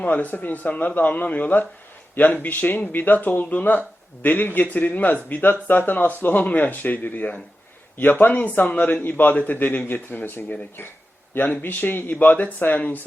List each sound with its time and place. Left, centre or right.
0.0 s speech: left